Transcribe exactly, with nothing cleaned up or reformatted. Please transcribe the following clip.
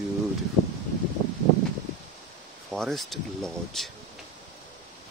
Beautiful forest lodge.